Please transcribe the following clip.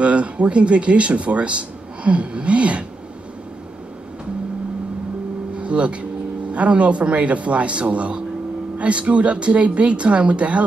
Working vacation for us. Oh, man. Look, I don't know if I'm ready to fly solo. I screwed up today big time with the heli.